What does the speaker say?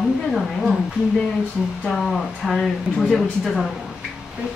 힘들잖아요. 근데 진짜 잘 조색을 진짜 잘한 것 같아요.